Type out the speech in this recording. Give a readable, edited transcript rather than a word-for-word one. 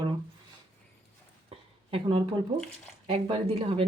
এখন অল্প অল্প, একবারে দিলে হবে।